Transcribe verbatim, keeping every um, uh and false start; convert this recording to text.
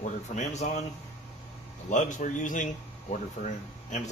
Ordered from Amazon. The lugs we're using, ordered from Amazon.